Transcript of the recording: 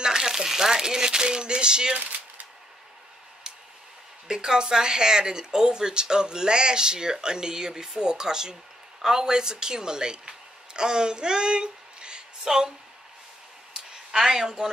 Not have to buy anything this year because I had an overage of last year and the year before, because you always accumulate. Okay, so I am going to